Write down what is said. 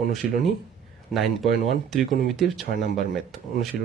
অনুশীলনী 9.1 ত্রিকোণমিতির 6 number math. অনুশীলনী।